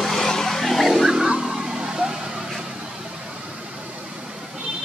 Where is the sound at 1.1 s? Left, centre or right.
Centre.